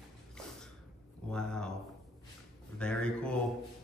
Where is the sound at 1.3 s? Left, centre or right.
Centre.